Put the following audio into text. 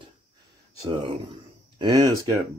So, and it's got